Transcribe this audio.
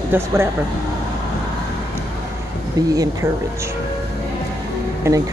Just whatever. Be encouraged. And encourage.